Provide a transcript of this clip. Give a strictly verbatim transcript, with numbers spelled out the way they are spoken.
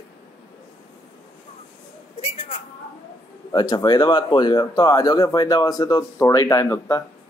अच्छा, फरीदाबाद पहुंच गए तो आ जाओगे। फरीदाबाद से तो थोड़ा ही टाइम लगता है।